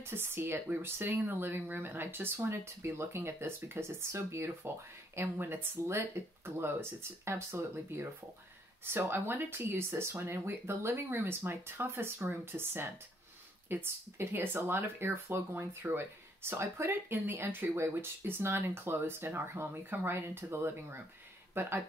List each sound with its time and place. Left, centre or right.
0.0 s speech: right